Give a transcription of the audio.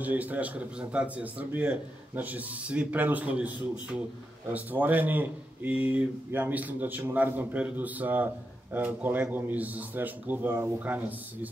I streljačka reprezentacija Srbije, znači svi preduslovi su stvoreni i ja mislim da ćemo u narednom periodu sa kolegom iz streljačkog kluba Lukanjac iz